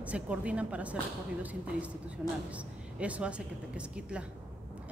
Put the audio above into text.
Se coordinan para hacer recorridos interinstitucionales. Eso hace que Tequexquitla